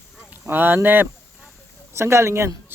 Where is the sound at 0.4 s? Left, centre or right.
Right.